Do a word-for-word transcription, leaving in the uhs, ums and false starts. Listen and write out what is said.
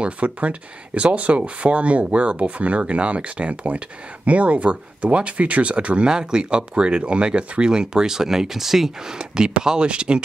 Footprint is also far more wearable from an ergonomic standpoint. Moreover, the watch features a dramatically upgraded Omega three link bracelet. Now you can see the polished